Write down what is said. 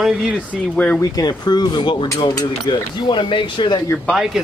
Of you to see where we can improve and what we're doing really good. You want to make sure that your bike is